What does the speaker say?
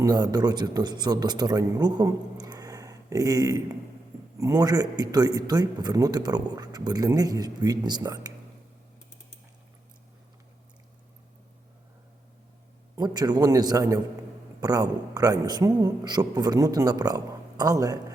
На дорозі з одностороннім рухом і може і той, і той повернути праворуч, бо для них є відповідні знаки. От червоний зайняв праву крайню смугу, щоб повернути направо. Але